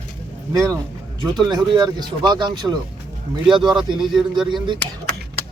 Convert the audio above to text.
నేను జ్యోతుల నెహ్రూ గారికి శుభాకాంక్షలు మీడియా ద్వారా తెలియజేయడం జరిగింది.